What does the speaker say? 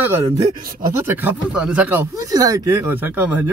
가는데? 아, 살짝 가쁘도 안 해. 잠깐 후진할게. 잠깐만요.